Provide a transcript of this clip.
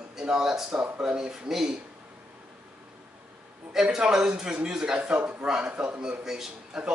And all that stuff. But I mean, for me, every time I listened to his music, I felt the grind. I felt the motivation. I felt